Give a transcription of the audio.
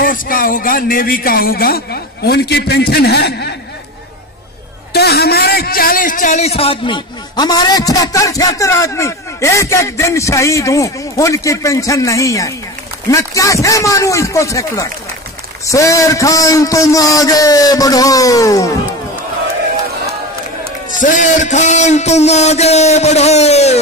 Force का होगा, navy का होगा, उनकी पेंशन है। तो हमारे 40-40 आदमी, हमारे 76-76 आदमी एक एक दिन शहीद हों, उनकी पेंशन नहीं है। मैं कैसे मानूं इसको सेकुलर? शेर खान तुम आगे बढ़ो, शेर खान तुम आगे बढ़ो।